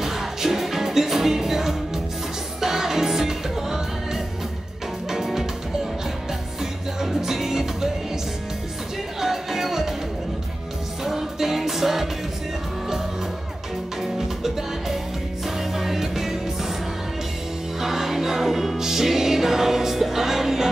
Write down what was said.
Could this be done? Such a stunning sweetheart. Oh, and that sweet and pretty face is such an ugly way. Something so beautiful that every time I look inside, I know she knows that I'm not.